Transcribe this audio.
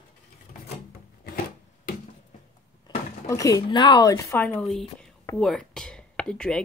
Okay, now it finally worked. The dragon.